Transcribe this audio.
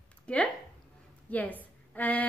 Good? Yes.